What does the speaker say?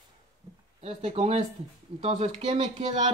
Este con este. Entonces, ¿qué me queda?